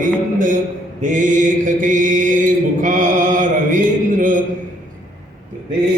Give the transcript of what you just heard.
देख के मुखारविंद.